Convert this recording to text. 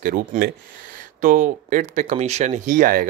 के रूप में, तो 8th पे कमीशन ही आएगा।